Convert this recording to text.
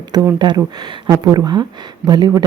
చెప్తూ ఉంటారు. అపూర్వ, బాలీవుడ్.